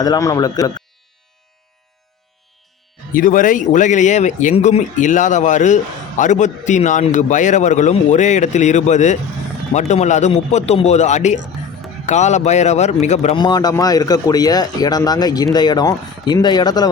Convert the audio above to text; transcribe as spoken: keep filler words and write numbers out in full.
அது இல்லாமல் நம்மளுக்கு இதுவரை உலகிலேயே எங்கும் இல்லாதவாறு அறுபத்தி நான்கு பைரவர்களும் ஒரே இடத்தில் இருப்பது மட்டுமல்லாது முப்பத்தொம்போது அடி கால பைரவர் மிக பிரம்மாண்டமாக இருக்கக்கூடிய இடம்தாங்க இந்த இடம். இந்த இடத்துல.